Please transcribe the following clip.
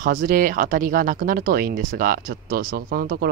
外れ当たりがなくなるといいんですが、ちょっとそこのところ。